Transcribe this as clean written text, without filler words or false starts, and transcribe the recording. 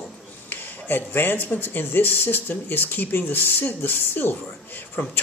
Advancements in this system is keeping the silver from